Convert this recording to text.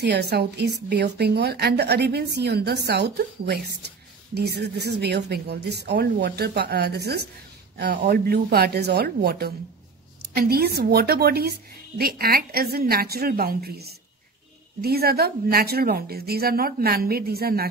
Here, southeast Bay of Bengal, and the Arabian Sea on the southwest. This is Bay of Bengal. This all water, this is all blue part is all water. And these water bodies, they act as a natural boundaries. These are the natural boundaries. These are not man-made, these are natural.